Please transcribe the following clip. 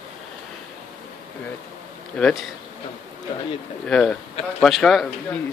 Evet. Evet. Tamam. Daha yeter. He. Başka bir